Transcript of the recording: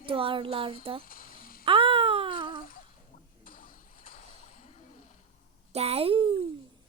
Duvarlarda. Aa! Gel.